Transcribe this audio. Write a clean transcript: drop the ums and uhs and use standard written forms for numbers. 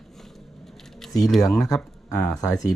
สีเหลืองนะครับ สายสี